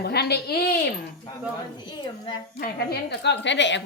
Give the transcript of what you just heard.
บ่ทันได้อิ่ม บอกมันสิอิ่มเลย ให้คันเห็นกับกล้องใช้แดก